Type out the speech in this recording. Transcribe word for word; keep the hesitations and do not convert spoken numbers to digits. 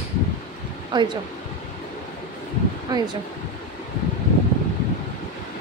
ওই যে ওই যে।